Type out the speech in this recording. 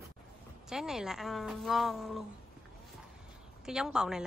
Trái này là ăn ngon luôn. Cái giống bầu này.